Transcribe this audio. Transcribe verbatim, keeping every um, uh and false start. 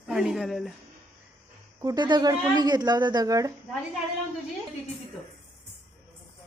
पाणी घालायला. कुठे दगड? कुणी घेतला होता दगड? झाली झाडे लावून तुझी तिथे तिथं.